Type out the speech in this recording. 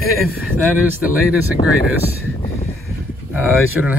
If that is the latest and greatest, I shouldn't